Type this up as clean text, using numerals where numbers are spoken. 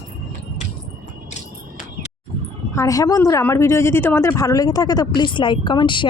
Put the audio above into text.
আর হ্যাঁ বন্ধুরা, আমার ভিডিও যদি তোমাদের ভালো লেগে থাকে তো please like, comment, share.